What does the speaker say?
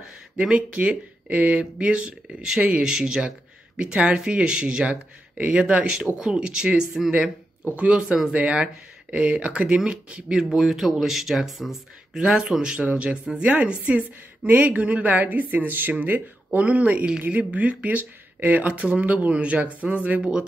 Demek ki bir şey yaşayacak, bir terfi yaşayacak ya da işte okul içerisinde okuyorsanız eğer akademik bir boyuta ulaşacaksınız. Güzel sonuçlar alacaksınız. Yani siz neye gönül verdiyseniz şimdi onunla ilgili büyük bir atılımda bulunacaksınız ve bu